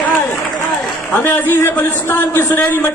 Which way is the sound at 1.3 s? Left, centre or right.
Left.